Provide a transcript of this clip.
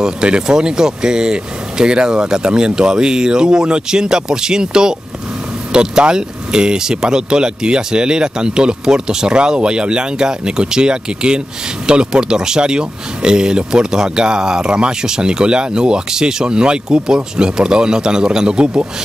Telefónicos, ¿qué grado de acatamiento ha habido? Tuvo un 80% total, se paró toda la actividad cerealera, están todos los puertos cerrados, Bahía Blanca, Necochea, Quequén, todos los puertos de Rosario, los puertos acá Ramallo, San Nicolás, no hubo acceso, no hay cupos, los exportadores no están otorgando cupos.